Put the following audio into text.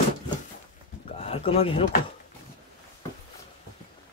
깔끔하게 해놓고.